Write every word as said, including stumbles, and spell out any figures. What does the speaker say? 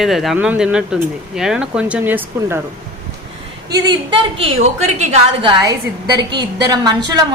అది అన్నం తిన్నట్టుంది. ఏడన్నా కొంచెం చేసుకుంటారు. ఇది ఇద్దరికి, ఒకరికి కాదు గాయస్, ఇద్దరికి, ఇద్దరం మనుషుల.